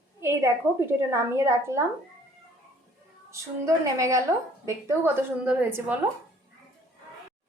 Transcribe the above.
এই দেখো পিঠেটা নামিয়ে রাখলাম, সুন্দর নেমে গেল, দেখতেও কত সুন্দর হয়েছে বলো।